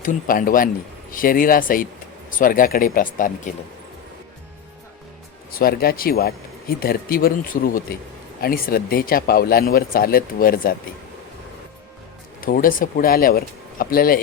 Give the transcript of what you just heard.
इथून पांडवांनी शरीरासहित स्वर्गाकडे प्रस्थान केलं. स्वर्गाची वाट ही धर्तीवरून सुरू होते आणि श्रद्धेच्या पावलांवर चालत वर जाते. थोडंसं पुढं आल्यावर आपल्याला.